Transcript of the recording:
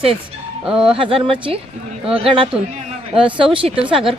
तसेच हजारमाची गणातून सौ शीतल सागर.